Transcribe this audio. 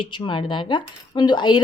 Stitch ಮಾಡಿದಾಗ ಒಂದು iron.